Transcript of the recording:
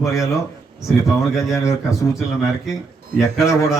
శ్రీ పవన్ కళ్యాణ్ యొక్క సూచనల మేరకి ఎక్కడా కూడా.